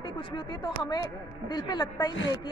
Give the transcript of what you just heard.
कुछ भी होती है तो हमें दिल पे लगता ही नहीं है कि।